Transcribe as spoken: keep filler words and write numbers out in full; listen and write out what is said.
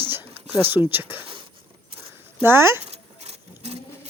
Красунчик. Да?